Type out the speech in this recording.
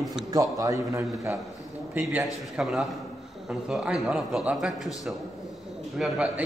Forgot that I even owned the car. PBS was coming up, and I thought, hang on, I've got that Vectra still. We had about